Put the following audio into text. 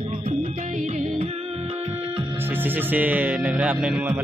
सि सि सि नैब्रा हाबनाय नंला।